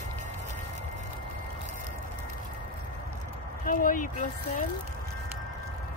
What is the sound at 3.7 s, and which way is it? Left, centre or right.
Speech, left.